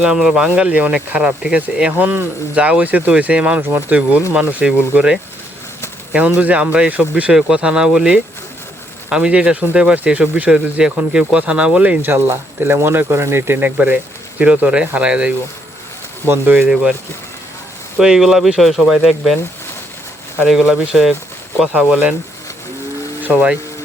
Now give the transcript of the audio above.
আমরা বাঙালি অনেক খারাপ, ঠিক আছে। এখন যা হয়েছে তো হয়েছে, মানুষ মাত্রই ভুল, মানুষই ভুল করে। এখন যদি আমরা এইসব বিষয়ে কথা না বলি, আমি যেটা শুনতে পারছি এসব বিষয়ে যদি এখন কেউ কথা না বলে ইনশাল্লাহ, তাহলে মনে করেন এই ট্রেন একবারে চিরতরে হারায় যাইব, বন্ধ হয়ে যাইব আর কি। তো এইগুলা বিষয়ে সবাই দেখবেন আর এগুলা বিষয়ে কথা বলেন সবাই।